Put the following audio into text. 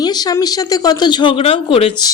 নিয়ে স্বামীর সাথে কত ঝগড়াও করেছি।